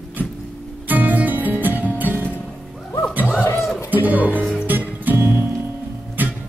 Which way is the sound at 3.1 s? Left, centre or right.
Right.